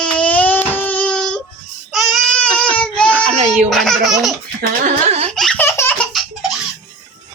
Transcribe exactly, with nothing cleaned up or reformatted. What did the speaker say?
Ano, human drone?